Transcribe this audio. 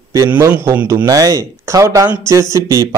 ပဵၼ်မိူင်းႁူမ်ႈတုမ်ၼႆႉ ၶၢဝ်းတၢင်း 70 ပီပ